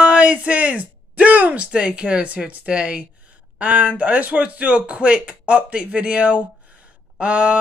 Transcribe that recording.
Guys, it's Doomsday Killers here today, and I just wanted to do a quick update video.